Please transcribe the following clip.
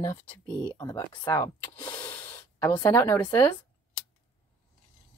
Enough to be on the book. So I will send out notices.